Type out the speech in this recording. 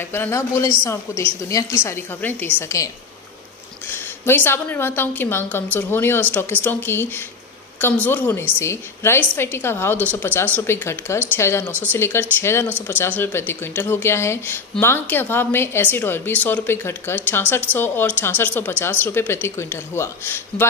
करना न भूलें, जिससे हम आपको देश दुनिया की सारी खबरें दे सकें। वहीं साबुन निर्माताओं की मांग कमजोर होने और स्टॉकिस्टों की कमजोर होने से राइस फैटी का भाव 250 रुपये घटकर 6,900 से लेकर 6,950 रुपये प्रति क्विंटल हो गया है। मांग के अभाव में एसिड ऑयल भी 100 रुपये घटकर 6,600 और 6,650 रुपये प्रति क्विंटल हुआ।